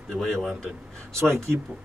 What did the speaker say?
the way I wanted. So I keep.